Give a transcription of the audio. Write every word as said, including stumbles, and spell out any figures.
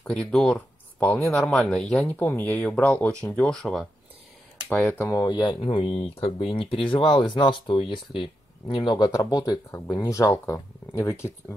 Коридор. Вполне нормально. Я не помню, я ее брал очень дешево. Поэтому я, ну и как бы и не переживал, и знал, что если немного отработает, как бы не жалко выки-